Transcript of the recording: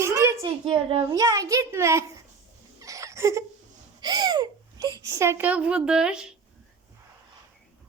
Video çekiyorum. Ya gitme. Şaka budur.